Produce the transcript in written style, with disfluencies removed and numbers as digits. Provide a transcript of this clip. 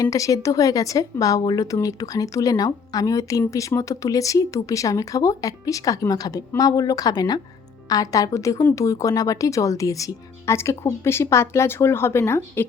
চিকেনটা সেদ্ধ হয়ে গেছে। বাবা বললো তুমি একটুখানি তুলে নাও। আমি ওই 3 পিস মতো তুলেছি, 2 পিস আমি খাবো, 1 পিস কাকিমা খাবে। মা বললো খাবে না। আর তারপর দেখুন 2 কোনা বাটি জল দিয়েছি। আজকে খুব বেশি পাতলা ঝোল হবে না।